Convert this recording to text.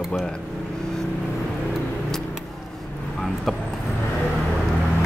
Mantep.